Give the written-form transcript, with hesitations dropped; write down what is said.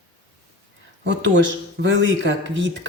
Отож, велика квітка.